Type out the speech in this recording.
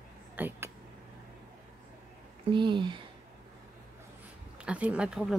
Like, yeah. I think my problem